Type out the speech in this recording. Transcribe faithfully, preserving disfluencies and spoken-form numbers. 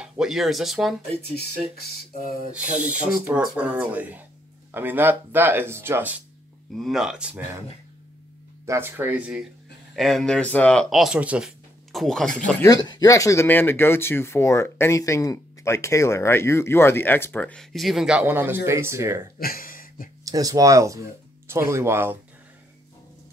What year is this one? eighty-six, uh, Kelly Custom Super early. I mean, that that is just nuts, man. That's crazy. And there's uh, all sorts of cool custom stuff. You're you're actually the man to go to for anything like Kahler, right? You you are the expert. He's even got one on his base Europe, yeah. here. It's wild. Yeah. Totally wild.